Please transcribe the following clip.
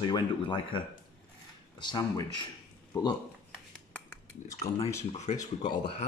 So you end up with like a sandwich. But look, it's gone nice and crisp. We've got all the